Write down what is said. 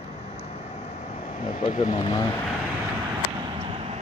Epá que nomás.